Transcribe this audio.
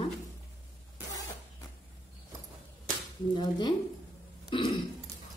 Da·ode.